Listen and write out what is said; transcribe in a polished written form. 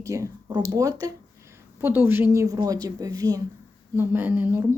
Роботи. По довжині, вроді би, він на мене нормальний.